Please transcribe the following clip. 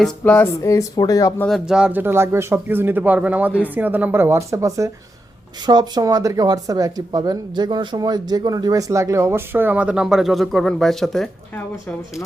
H plus, H40, আপনাদের যার যেটা লাগবে সব কিছু নিতে পারবেন। আমাদের স্ক্রিনে নাম্বারে হোয়াটসঅ্যাপ আছে, সব সময় আমাদেরকে হোয়াটসঅ্যাপে অ্যাক্টিভ পাবেন। যে কোনো সময় যে কোনো ডিভাইস লাগলে অবশ্যই আমাদের নাম্বারে যোগাযোগ করবেন ভাইয়ের সাথে। হ্যাঁ, অবশ্যই অবশ্যই।